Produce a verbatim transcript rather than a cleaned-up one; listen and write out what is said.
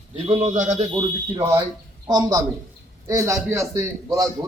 বিভিন্ন জায়গাতে গরু বিক্রি হয় কম দামে। এই লাভি আছে, গলায়।